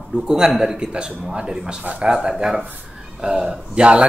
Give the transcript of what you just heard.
Dukungan dari kita semua, dari masyarakat, agar jalan.